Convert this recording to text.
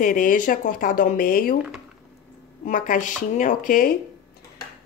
Cereja cortado ao meio, uma caixinha, ok?